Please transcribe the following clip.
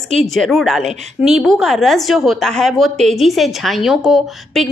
की जरूर डालें। नींबू का रस जो होता है वो तेजी से झाइयों को,